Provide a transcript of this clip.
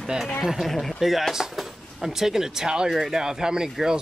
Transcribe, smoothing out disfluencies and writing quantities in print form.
Bed. Hey guys, I'm taking a tally right now of how many girls